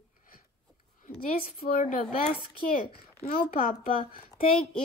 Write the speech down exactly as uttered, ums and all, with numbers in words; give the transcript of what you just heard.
This for the best kid. No, Papa. Take it.